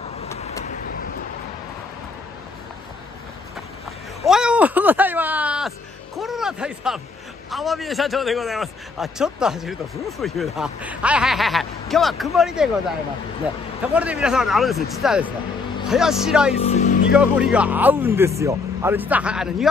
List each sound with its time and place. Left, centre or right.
4.2 s a sound: centre
7.5 s a man's voice: centre
13.9 s a man's voice: centre
16.5 s music: left
17.1 s a man's voice: centre